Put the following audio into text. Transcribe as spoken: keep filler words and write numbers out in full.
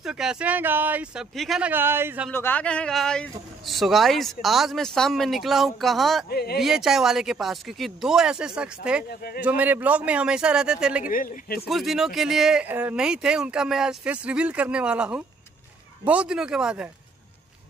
तो कैसे हैं गाइस, सब ठीक है ना गाइस? हम लोग आ गए हैं guys. So guys आज मैं शाम में निकला हूँ कहाँ, बी एच I वाले के पास, क्योंकि दो ऐसे शख्स थे जो मेरे ब्लॉग में हमेशा रहते थे, लेकिन तो कुछ दिनों के लिए नहीं थे। उनका मैं आज फेस रिवील करने वाला हूँ, बहुत दिनों के बाद है।